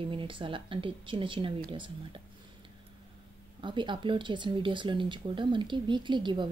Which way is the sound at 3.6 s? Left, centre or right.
Centre.